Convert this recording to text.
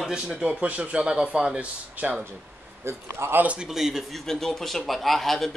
In addition to doing push-ups, y'all not gonna find this challenging. I honestly believe if you've been doing push-ups like I haven't been.